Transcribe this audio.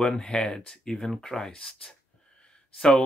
One head, even Christ. So